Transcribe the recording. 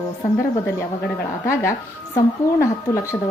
ಸಂದರ್ಭದಲ್ಲಿ ಅವಘಡಗಳಾದಾಗ ಸಂಪೂರ್ಣ 10 ಲಕ್ಷದ.